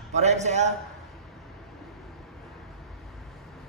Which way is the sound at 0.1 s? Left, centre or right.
Right.